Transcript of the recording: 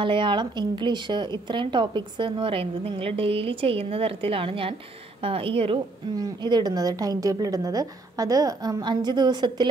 Malayalam, English, ഇത്രയും topics എന്ന് പറയുന്നത് നിങ്ങൾ ഡെയിലി ചെയ്യുന്ന തരത്തിലാണ് ഞാൻ ഈ ഒരു ഇതിടുന്നത്, ടൈം ടേബിൾ ഇടുന്നത്. അത് 5 ദിവസത്തിൽ.